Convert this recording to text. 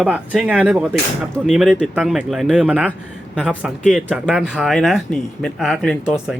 กระบะใช้งานได้ปกตินะครับ ตัวนี้ไม่ได้ติดตั้งแม็กไลเนอร์มานะครับ สังเกตจากด้านท้ายนะ นี่เม็ดอาร์คเรียงตัวสวย